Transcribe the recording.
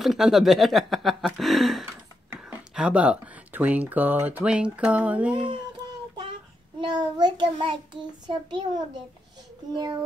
On the bed. How about Twinkle, Twinkle, Little? No, look at my so beautiful. No.